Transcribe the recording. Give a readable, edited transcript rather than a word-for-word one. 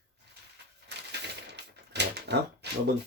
ครับเอามาเบิ่ง